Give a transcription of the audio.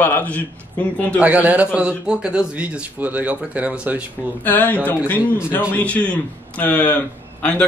Parado com o conteúdo. A galera falando, pô, cadê os vídeos? Tipo, é legal pra caramba, sabe? Tipo. É, então, quem realmente ainda.